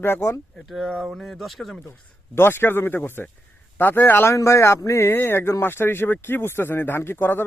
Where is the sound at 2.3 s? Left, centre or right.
Left.